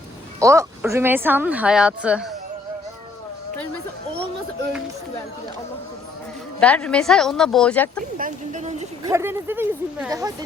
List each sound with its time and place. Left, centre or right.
0.3 s speech: centre
6.6 s speech: centre
8.2 s speech: right
9.0 s speech: centre